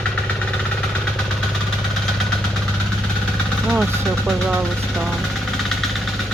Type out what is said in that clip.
Ну, все, пожалуйста.